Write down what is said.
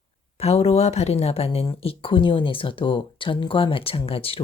바오로와 바르나바는 이코니온에서도 전과 마찬가지로